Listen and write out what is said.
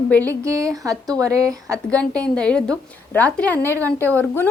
ಬೆಳಿಗ್ಗೆ 10:30, 10 ಗಂಟೆಯಿಂದ ಹಿಡಿದು ರಾತ್ರಿ 12 ಗಂಟೆವರೆಗೂ.